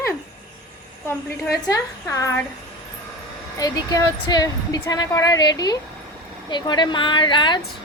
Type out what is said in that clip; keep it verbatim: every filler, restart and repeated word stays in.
Complete হয়েছে। আর এদিকে হচ্ছে বিছানা করা রেডি। এ ঘরে মা, রাজ।